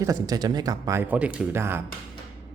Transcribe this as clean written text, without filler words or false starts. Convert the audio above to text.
ที่ตัดสินใจจะไม่กลับไปเพราะเด็กถือดาบ